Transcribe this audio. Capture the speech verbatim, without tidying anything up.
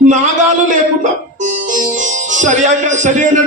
నాగాలు లేకుండా సరిగా సరైన.